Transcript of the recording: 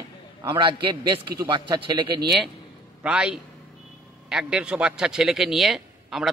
আমরা আজকে বেশ কিছু বাচ্চা ছেলেকে নিয়ে, প্রায় 100-150 বাচ্চা ছেলেকে নিয়ে আমরা।